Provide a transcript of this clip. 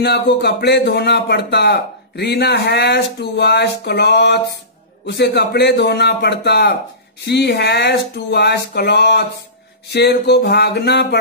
रीना को कपड़े धोना पड़ता। Reena has to wash clothes. उसे कपड़े धोना पड़ता। She has to wash clothes. शेर को भागना।